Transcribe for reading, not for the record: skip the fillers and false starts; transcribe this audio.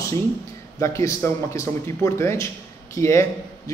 sim, da questão, uma questão muito importante, que é,